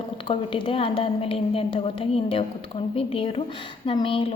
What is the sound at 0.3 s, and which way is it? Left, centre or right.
A woman's voice, left.